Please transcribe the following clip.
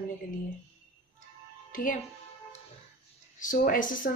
के लिए, ठीक है। सो ऐसे।